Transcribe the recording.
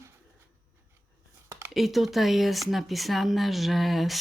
I tutaj jest napisane, że